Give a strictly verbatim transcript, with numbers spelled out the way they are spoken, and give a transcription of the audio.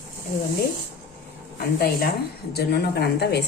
ఇదిగోండి, అంతా ఇలా జొన్న నూకనంతా వేసి.